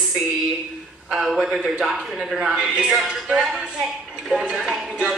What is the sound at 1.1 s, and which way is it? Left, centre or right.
A man's voice, centre.